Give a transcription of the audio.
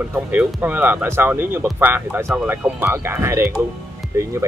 Mình không hiểu, có nghĩa là tại sao nếu như bật pha thì tại sao lại không mở cả hai đèn luôn, thì như vậy.